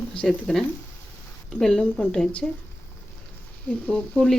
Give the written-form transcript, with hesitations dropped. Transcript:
சேர்த்துக்கிறேன். வெல்லம் போட்டாச்சு. இப்போது புளி.